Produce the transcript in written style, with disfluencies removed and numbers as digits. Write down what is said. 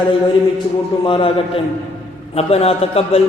ഒരുമിച്ച് കൂട്ടുമാറാകട്ടെ. റബ്ബനാ തഖബ്ബൽ.